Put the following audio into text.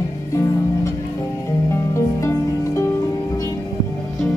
(no speech)